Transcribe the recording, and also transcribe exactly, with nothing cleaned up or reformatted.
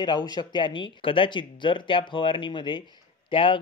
राहू शकते आणि कदाचित जर त्या फवारणीमध्ये त्या.